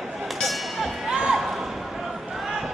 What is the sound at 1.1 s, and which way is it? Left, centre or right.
Music, centre.